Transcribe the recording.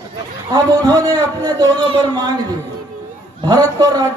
अब उन्होंने अपने दोनों वर मांग लिए। भरत को।